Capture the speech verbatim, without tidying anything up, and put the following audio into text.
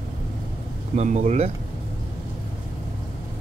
그만 먹을래?